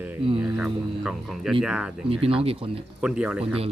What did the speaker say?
อย่างเงี้ยครับผมของญาติญาติๆอย่างเงี้ย มีพี่น้องกี่คนเนี่ย คนเดียวเลยครับ คนเดียว